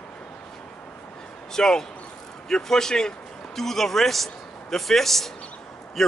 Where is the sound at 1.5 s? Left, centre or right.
Centre.